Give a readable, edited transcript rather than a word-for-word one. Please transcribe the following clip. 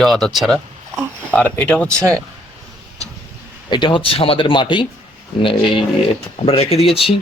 আদার ছাড়া। আর এটা হচ্ছে আমাদের মাটি, এই আমরা রেখে দিয়েছি।